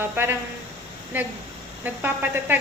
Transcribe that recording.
Parang nagpapatatag.